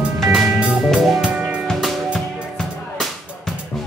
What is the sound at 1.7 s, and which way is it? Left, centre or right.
Music, centre.